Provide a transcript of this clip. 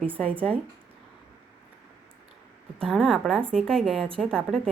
પીસાઈ જાય. ધાણા આપણા શેકાઈ ગયા છે, તો આપણે.